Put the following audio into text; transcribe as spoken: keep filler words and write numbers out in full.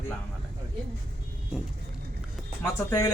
మచ్చ తెగులు.